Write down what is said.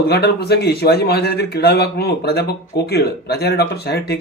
उद्घाटन प्रसंगी शिवाजी महाविद्यालयातील क्रीडा विभाग प्रमुख प्राध्यापक कोकिळ, प्राचार्य डॉक्टर शाहीर.